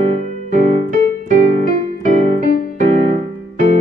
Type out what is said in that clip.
(no speech)